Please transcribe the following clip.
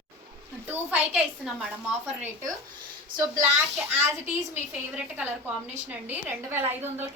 25కే ఇస్తున్నాం madam offer rate. So black as it is me favourite colour combination అండి. 2500.